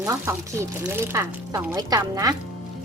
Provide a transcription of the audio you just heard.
เนาะ2 ขีดแบบนี้เลยค่ะ 200 กรัมนะ